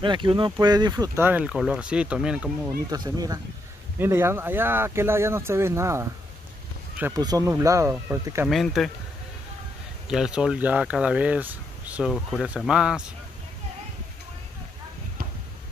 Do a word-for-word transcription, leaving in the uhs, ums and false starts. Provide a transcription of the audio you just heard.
Miren, aquí uno puede disfrutar el colorcito. Miren cómo bonito se mira. Miren, ya, allá aquel lado ya no se ve nada. Se puso nublado prácticamente. Ya el sol ya cada vez se oscurece más.